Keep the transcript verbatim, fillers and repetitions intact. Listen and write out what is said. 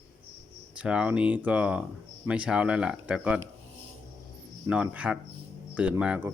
เช้านี้ก็ไม่เช้าแล้วล่ะ แต่ก็ นอนพักตื่นมาก็